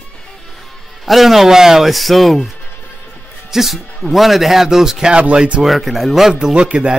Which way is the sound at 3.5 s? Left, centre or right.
Centre.